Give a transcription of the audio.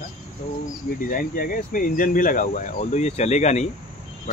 तो ये डिज़ाइन किया गया, इसमें इंजन भी लगा हुआ है, ऑल्दो ये चलेगा नहीं।